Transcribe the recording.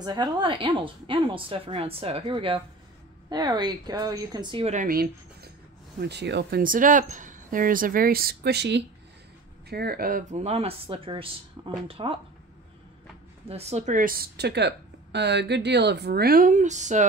I had a lot of animal stuff around, so here we go. There we go. You can see what I mean. When she opens it up, there is a very squishy pair of llama slippers on top. The slippers took up a good deal of room, so